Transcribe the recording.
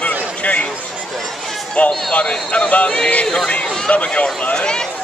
Chains. Ball spotted at about the 37-yard line.